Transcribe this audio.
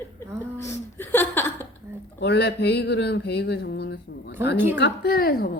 아, 원래 베이글은 베이글 전문에서 먹어야 돼. 아니면 카페에서.